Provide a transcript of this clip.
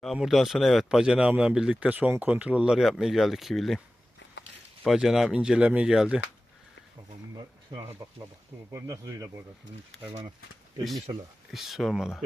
Yağmurdan sonra evet bacanağımla birlikte son kontrolleri yapmaya geldik kivili. Bacanağım incelemeye geldi. Bak bunlar şuna bak la bak. Bu nasıl öyle burada durmuş hayvanı. Ezmiş la. Hiç sorma la.